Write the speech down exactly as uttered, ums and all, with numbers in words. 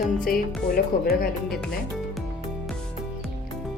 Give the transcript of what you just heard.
चमचे ओलं खोबरं घालून घेतलं आहे.